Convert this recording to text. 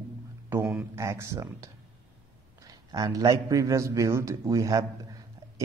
tone accent. And like previous build, we have